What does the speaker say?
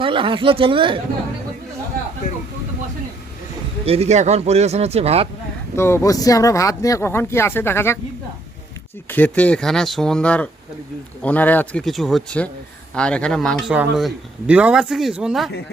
তাহলে হাসলে চলবে। এদিকে এখন পরিবেশন হচ্ছে ভাত, তো বসছি আমরা ভাত নিয়ে, কখন কি আসে দেখা যাক। খেতে এখানে সুমনদার ওনারে আজকে কিছু হচ্ছে, আর এখানে মাংস আমাদের বিবাহ বার্ষিকী সুমনদা।